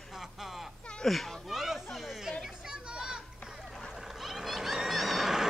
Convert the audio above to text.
Agora sim! Eu sou louca!